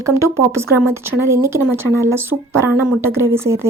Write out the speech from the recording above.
Welcome to Papu's கிராமத்து channel. இன்றைக்கி நம்ம சேனலில் சூப்பரான முட்டை கிரேவி செய்கிறது.